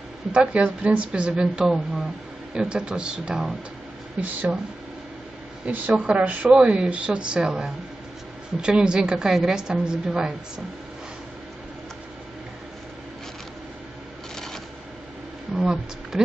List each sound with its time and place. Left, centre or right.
0.3 s a woman's voice: right
4.2 s speech: right
5.7 s a woman's voice: right; by 10.3 s centre
14.3 s a sound: centre
15.5 s speech: centre